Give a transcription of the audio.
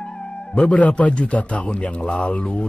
Beberapa juta tahun yang lalu,